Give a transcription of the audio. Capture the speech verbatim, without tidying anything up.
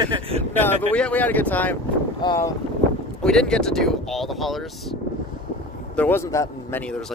No, but we had, we had a good time. Um, we didn't get to do all the haulers. There wasn't that many. There was like.